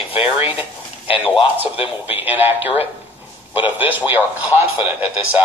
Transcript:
Varied, and lots of them will be inaccurate. But of this we are confident at this hour.